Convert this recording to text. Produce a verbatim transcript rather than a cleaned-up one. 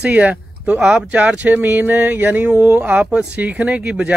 है। तो आप चार छः महीने यानी वो आप सीखने की बजाय।